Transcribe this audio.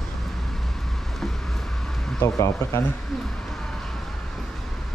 Tô cột đó cả.